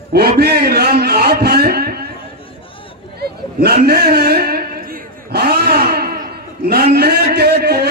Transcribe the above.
वो भी राम आप हैं, नन्हे हैं। हाँ, नन्हे के।